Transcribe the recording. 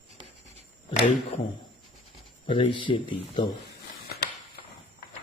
ပရိတ်ခွန်ပရိတ်8တီ3။